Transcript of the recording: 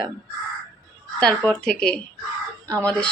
তারপর থেকে আমাদের।